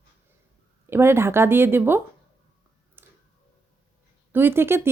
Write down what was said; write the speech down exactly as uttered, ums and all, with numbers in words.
এবারে ঢাকা দিয়ে দেব। দুই থেকে।